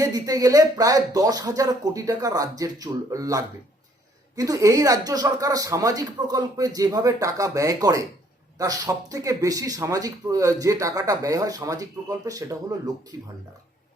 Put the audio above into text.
দিতে গেলে প্রায় 10,000 কোটি টাকা রাজ্যের লাগবে। কিন্তু এই রাজ্য সরকার সামাজিক প্রকল্পে যেভাবে টাকা ব্যয় করে, তার সব থেকে বেশি সামাজিক যে টাকাটা ব্যয় হয় সামাজিক প্রকল্পে সেটা হলো লক্ষ্মী ভাণ্ডার।